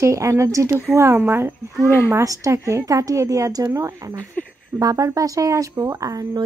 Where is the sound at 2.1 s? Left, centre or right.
Right.